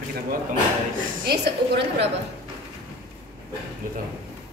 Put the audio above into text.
Kita potong, guys. Ini ukurannya berapa? Nggak tahu.